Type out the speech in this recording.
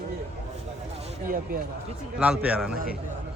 লাল পেয়ারা নাকি?